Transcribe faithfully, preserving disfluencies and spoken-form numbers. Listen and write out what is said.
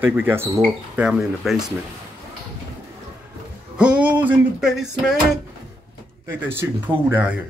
Think we got some more family in the basement. Who's in the basement? I think they're shooting pool down here.